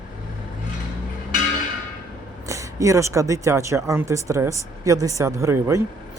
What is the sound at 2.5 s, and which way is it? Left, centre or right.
Speech, centre.